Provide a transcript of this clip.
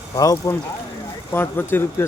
ભાવ પણ 5-25 રૂપિયા.